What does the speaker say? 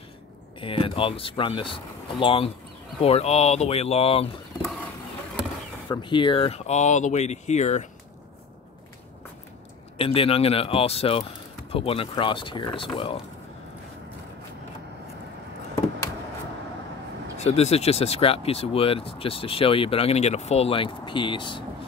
And I'll just run this along board all the way along from here all the way to here. And then I'm gonna also put one across here as well. So this is just a scrap piece of wood just to show you, but I'm gonna get a full length piece.